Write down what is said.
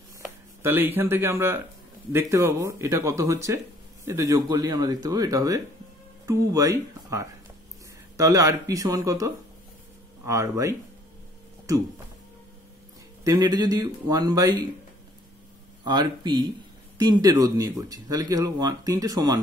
তাহলে এইখান থেকে আমরা দেখতে পাবো এটা কত হচ্ছে, এটা যোগ করলেই আমরা দেখতে পাবো এটা হবে 2 বাই আর। তাহলে আর পি সমান কত? আর বাই 2। তেমনি এটা যদি 1 by R P তিনটে রোধ নিয়ে করছি, তাহলে কি হলো? তিনটে সমান।